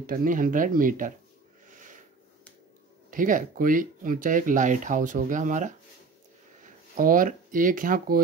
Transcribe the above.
नहीं 100 मीटर, ठीक है। कोई ऊंचा एक लाइट हाउस हो गया हमारा। और एक यहाँ कोई।